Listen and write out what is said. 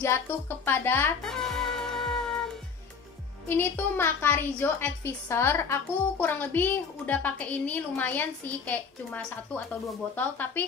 Jatuh kepada ini tuh Makarizo Advisor. Aku kurang lebih udah pakai ini lumayan sih, kayak cuma satu atau dua botol, tapi